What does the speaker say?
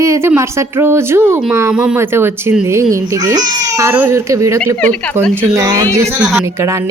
అయితే మరుసటి రోజు మా అమ్మమ్మ అయితే వచ్చింది ఇంటికి. ఆ రోజు ఊరికే వీడియో క్లిప్ కొంచెం యాడ్ చేస్తున్నాను ఇక్కడ.